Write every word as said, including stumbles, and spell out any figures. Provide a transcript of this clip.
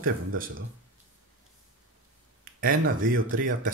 Κατέβουν, δες εδώ. Ένα, δύο, τρία, τέσσερα.